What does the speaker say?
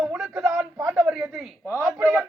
உனக்கு தான் பாண்டவர் எதிரி. அப்படி.